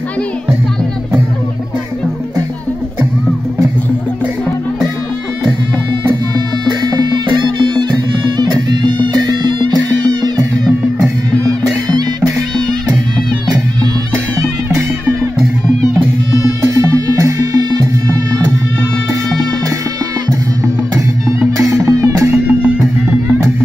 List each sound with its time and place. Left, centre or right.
6.3 s music: right
8.4 s music: right
16.6 s music: right
21.3 s music: right
22.3 s music: centre